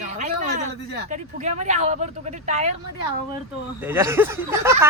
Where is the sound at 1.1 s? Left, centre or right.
Right.